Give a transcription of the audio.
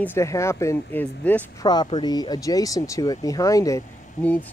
Needs to happen is this property adjacent to it, behind it, needs